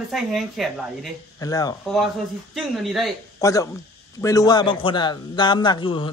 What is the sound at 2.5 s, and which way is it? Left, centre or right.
A man's voice, centre.